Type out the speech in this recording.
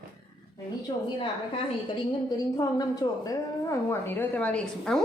ให้มีโชคมีลาภนะคะ ให้กระดิ่งเงินกระดิ่งทองนำโชคเด้องวดนี้เด้อแต่ว่าเลขเอ้า